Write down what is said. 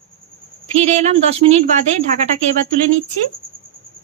ফিরে এলাম 10 মিনিট বাদে, ঢাকাটাকে এবার তুলে নিচ্ছি।